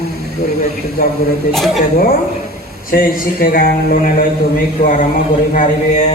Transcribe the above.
Guribatte jop guribatte sikke don. Sei sikkegan lonei loi tumi ekku arambo guri paribe.